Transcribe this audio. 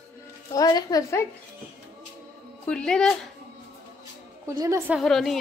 طبعا إحنا الفجر كلنا سهرانين.